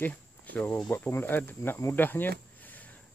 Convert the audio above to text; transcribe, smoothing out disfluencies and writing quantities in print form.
Okay, so buat permulaan nak mudahnya.